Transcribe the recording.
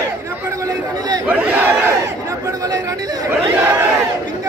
இனப்படுகொலை ரணிலே, இனப்படுகொலை ரணிலே.